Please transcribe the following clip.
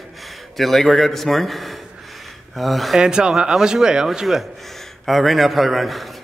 Did a leg workout this morning. And tell him, how much you weigh? How much you weigh? Right now, probably around